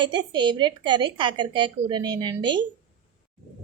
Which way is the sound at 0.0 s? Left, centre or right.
Centre.